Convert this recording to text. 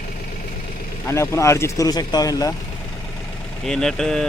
आणि आपण ॲडजस्ट करू शकता ह्यांना. हे नट.